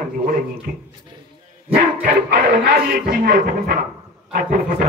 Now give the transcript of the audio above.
Wala ñinke ñan kali ala la naali ye jiñol to fana a tel.